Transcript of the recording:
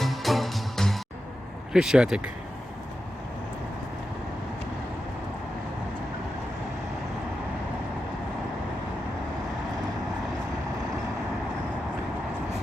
Хрещатик.